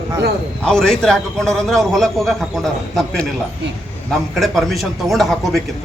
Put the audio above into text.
ಅವ್ರು ರೈತರು ಹಾಕೊಂಡವ್ರ ಅಂದ್ರೆ ಅವ್ರ ಹೊಲಕ್ಕೆ ಹೋಗಕ್ಕೆ ಹಾಕೊಂಡಾರ, ತಪ್ಪೇನಿಲ್ಲ. ನಮ್ಮ ಕಡೆ ಪರ್ಮಿಷನ್ ತಗೊಂಡು ಹಾಕೋಬೇಕಿತ್ತು.